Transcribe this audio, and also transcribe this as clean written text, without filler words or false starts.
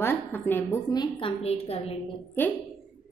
अपने बुक में कंप्लीट कर लेंगे। ओके।